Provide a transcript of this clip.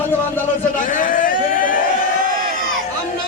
আন্দোলন। আমরা।